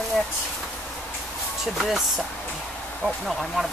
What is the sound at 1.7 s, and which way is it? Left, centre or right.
Speech, centre.